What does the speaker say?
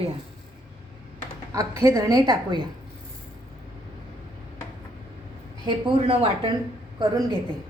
अख्खे धणे टाकूया. हे पूर्ण वाटण करून घेते.